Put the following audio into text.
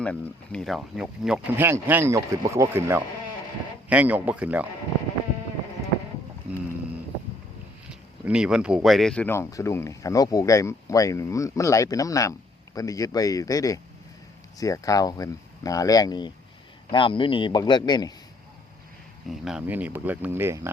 นั่นนี่แล้วยกแห้งแห้งยกขึ้นบ่ขึ้นแล้ว แห้งยกบ่ขึ้นแล้ว นี่เพิ่นผูกไว้เด้ซื้อน้องสะดุ้งนี่คันว่าผูกได้ไว้มันไหลไปน้ำน้ำเพิ่นได้ยึดไว้ได้เด้ เสียข้าวเพิ่นหน้าแรงนี่ น้ำอยู่นี่บักเลิกเด้นี่ นี่น้ำอยู่นี่บักเลิกหนึงเด้